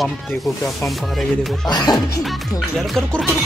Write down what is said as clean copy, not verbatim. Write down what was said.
Pump देखो क्या pump आ रहा है, ये देखो यार, करो करो करो।